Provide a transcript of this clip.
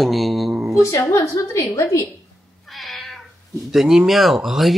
Не... Пуся, вон, смотри, лови. Да не мяу, а лови.